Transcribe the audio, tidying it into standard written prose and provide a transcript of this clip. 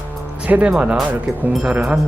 세대마다 이렇게 공사를 한.